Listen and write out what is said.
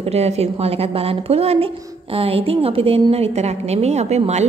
එතකොට film hall එකත් බලන්න පුළුවන් නේ. ඉතින් අපි දෙන්න විතරක් නෙමෙයි අපේ මල්ලි.